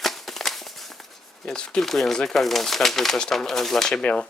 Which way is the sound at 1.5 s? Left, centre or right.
Centre.